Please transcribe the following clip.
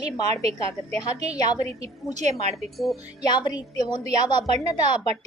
ಮಾಡಬೇಕಾಗತ್ತೆ, ಹಾಗೆ ಯಾವ ರೀತಿ ಪೂಜೆ ಮಾಡಬೇಕು, ಯಾವ ರೀತಿ ಒಂದು ಯಾವ ಬಣ್ಣದ ಬಟ್ಟೆ.